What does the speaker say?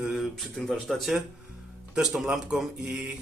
przy tym warsztacie, też tą lampką i